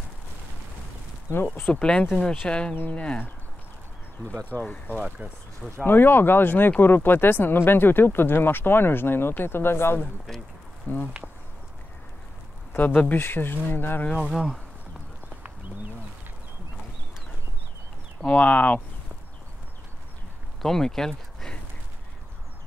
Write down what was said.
Nu, su plentiniu čia ne. Nu, bet pala, kas išvažiavo. Nu jo, gal, žinai, kur platesnį, nu bent jau tilptų 2,8, žinai, nu tai tada gal. 5. Nu. Tada biškį, žinai, dar gal. Nu jo. Wow. Tomai, kelkis.